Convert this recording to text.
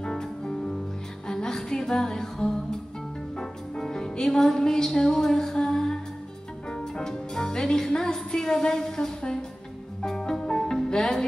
הלכתי ברחוב עם עוד מישהו אחד, ונכנסתי לבית קפה.